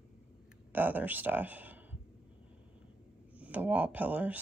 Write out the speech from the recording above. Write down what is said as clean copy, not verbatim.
the other stuff, the wall pillars.